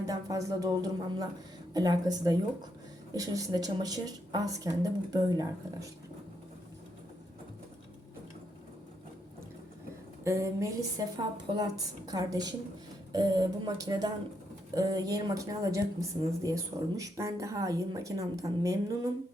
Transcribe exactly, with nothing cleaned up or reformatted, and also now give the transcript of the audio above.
Fazla doldurmamla alakası da yok. İçerisinde çamaşır azken de bu böyle arkadaşlar. E, Melih Sefa Polat kardeşim e, bu makineden e, yeni makine alacak mısınız diye sormuş. Ben de hayır, makinamdan memnunum.